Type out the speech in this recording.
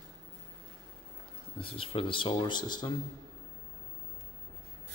This is for the solar system.